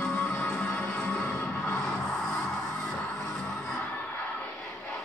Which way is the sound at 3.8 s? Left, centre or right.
Left.